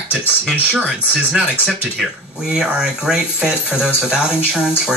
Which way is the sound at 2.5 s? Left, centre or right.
Centre.